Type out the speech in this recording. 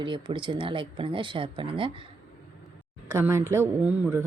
Video பிடிச்சிருந்தா like பண்ணுங்கள், share பண்ணுங்கள். கமெண்ட்டில் ஓம் முருகா.